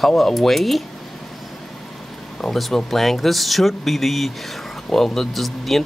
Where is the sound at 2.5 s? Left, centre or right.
Centre.